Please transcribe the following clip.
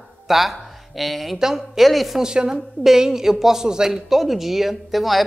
tá? Então ele funciona bem, eu posso usar ele todo dia. Teve uma